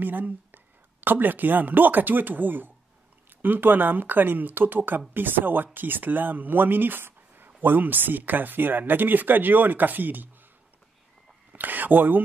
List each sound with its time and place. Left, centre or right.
0.0 s speech: right
11.5 s speech: right